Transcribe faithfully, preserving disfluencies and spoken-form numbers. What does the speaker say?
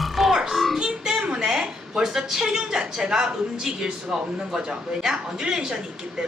Force, 힘 때문에 벌써 체중 자체가 움직일 수가 없는 거죠. 왜냐? Undulation이 있기 때문에.